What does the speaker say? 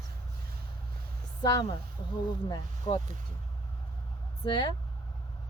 Саме головне, котики, це.